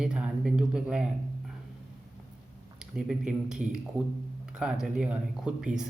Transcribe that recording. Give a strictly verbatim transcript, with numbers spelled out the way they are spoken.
นิษฐานเป็นยุคแรกๆนี่เป็นพิมพ์ขี่คุดข้าจะเรียกอะไรคุดผี